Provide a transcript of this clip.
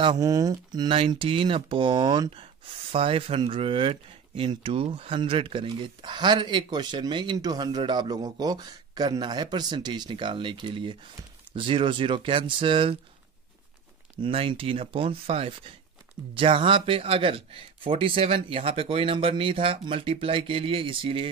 हूँ 19 upon 500 into 100 करेंगे। हर एक क्वेश्चन में इंटू 100 आप लोगों को करना है परसेंटेज निकालने के लिए। 0 0 cancel, 19 upon 5। जहां पे अगर 47, यहाँ पे कोई नंबर नहीं था मल्टीप्लाई के लिए, इसीलिए।